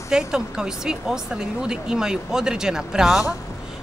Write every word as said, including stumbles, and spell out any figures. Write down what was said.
Kao i svi ostali ljudi imaju određena prava.